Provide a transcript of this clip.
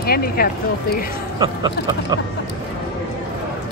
Handicap filthy.